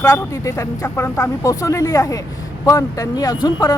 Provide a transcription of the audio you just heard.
तक्रार होती ते त्यांच्यापर्यंत आम्ही पोचवलेली आहे, पण त्यांनी अजूनपर्यंत.